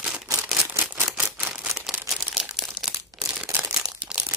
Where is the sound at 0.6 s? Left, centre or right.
Right.